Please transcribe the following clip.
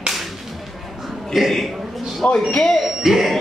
¿Qué? Oye, ¿qué? Bien.